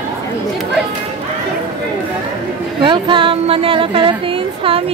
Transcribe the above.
Welcome, Manila, Philippines, Hami.